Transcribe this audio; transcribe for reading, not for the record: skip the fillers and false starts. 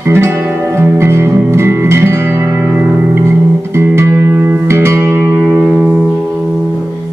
(no speech)